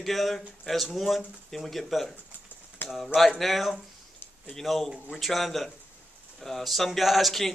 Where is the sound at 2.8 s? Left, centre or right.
Left.